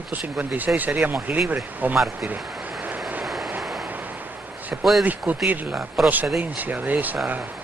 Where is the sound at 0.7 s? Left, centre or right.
Right.